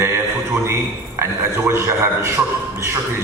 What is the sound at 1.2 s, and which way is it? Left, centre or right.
A man's voice, right.